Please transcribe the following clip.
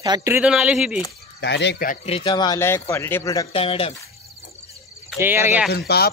फॅक्टरीतून आली सीधी. डायरेक्ट फॅक्टरीचा माल आहे, quality product आहे मॅडम. हे यार घ्या. बसून पहा.